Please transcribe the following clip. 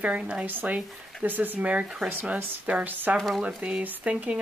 Very nicely. This is Merry Christmas. There are several of these. Thinking